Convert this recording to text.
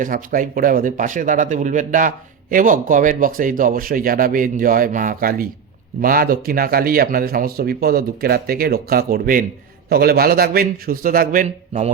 Subscribe করে আমাদের পাশে দাঁড়াতে ভুলবেন না এবং কমেন্ট বক্সে কিন্তু অবশ্যই জানাবেন জয় মা কালী। মা দক্ষিণা কালী আপনাদের সমস্ত বিপদ ও দুঃখের হাত থেকে রক্ষা করবেন। সকলে ভালো থাকবেন, সুস্থ থাকবেন। নমস্কার।